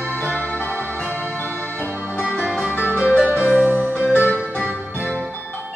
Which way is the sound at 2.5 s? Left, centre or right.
Right.